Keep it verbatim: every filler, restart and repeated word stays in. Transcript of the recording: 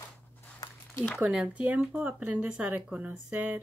Y con el tiempo aprendes a reconocer.